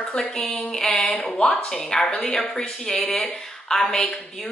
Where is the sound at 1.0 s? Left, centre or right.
Left.